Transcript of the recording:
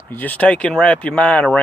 You just take and wrap your mind around.